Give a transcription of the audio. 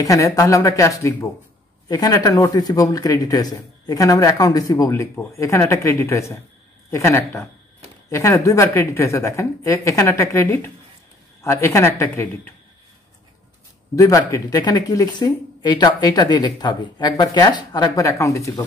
এখানে তাহলে আমরা ক্যাশ লিখব। এখানে একটা note receivable credit হয়েছে, এখানে আমরা অ্যাকাউন্ট রিসিভেবল লিখবো। এখানে একটা ক্রেডিট হয়েছে, এখানে একটা, এখানে দুইবার ক্রেডিট হয়েছে দেখেন, এখানে একটা ক্রেডিট আর এখানে একটা ক্রেডিট, দুইবার ক্রেডিট। এখানে কি লিখছি, এইটা দিয়ে লিখতে হবে, একবার ক্যাশ আর একবার অ্যাকাউন্ট রিসিভেবল।